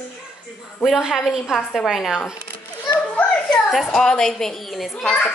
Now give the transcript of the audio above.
We don't have any pasta right now. That's all they've been eating is pasta.